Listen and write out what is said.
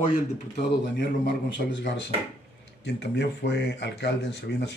Hoy el diputado Daniel Omar González Garza, quien también fue alcalde en Sabinas.